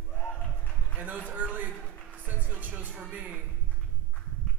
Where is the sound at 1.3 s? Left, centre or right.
Right.